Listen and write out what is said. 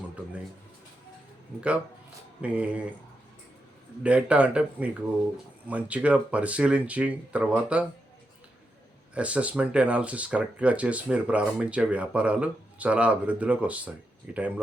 ఉంటుంది. ఇంకా మీ డేటా అంటే మీకు మంచిగా పరిశీలించి తర్వాత అసెస్మెంట్, అనాలిసిస్ కరెక్ట్గా చేసి మీరు ప్రారంభించే వ్యాపారాలు చాలా అభివృద్ధిలోకి వస్తాయి ఈ టైంలో.